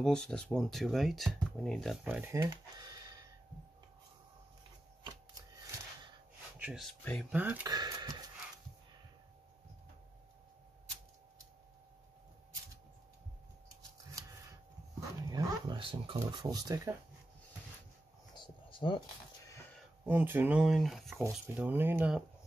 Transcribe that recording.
So that's 128. We need that right here. Just pay back. Yeah, nice and colorful sticker. So that's that. 129, of course we don't need that.